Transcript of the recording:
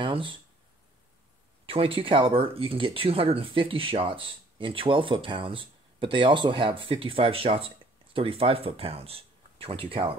Pounds. 22 caliber, you can get 250 shots in 12 foot-pounds, but they also have 55 shots, 35 foot-pounds, 22 caliber.